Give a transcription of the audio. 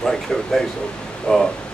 Drink every day, so.